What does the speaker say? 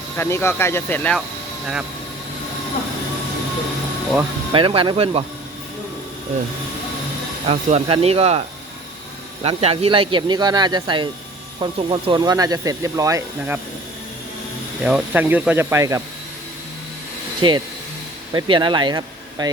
คันนี้ก็ใกล้จะเสร็จแล้วนะครับ โอ้ไปน้ำกันนะเพื่อนบ่ เออ เอาส่วนคันนี้ก็ หลังจากที่ไล่เก็บนี่ก็น่าจะใส่คอนโซลก็น่าจะเสร็จเรียบร้อยนะครับ เดี๋ยวช่างยุทธก็จะไปกับ เชด ไปเปลี่ยนอะไหล่ครับไป